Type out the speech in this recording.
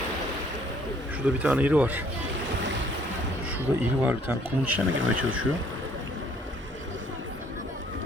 Şurada bir tane iri var. Şurada iri var bir tane. Kumun içine mi girmeye çalışıyor?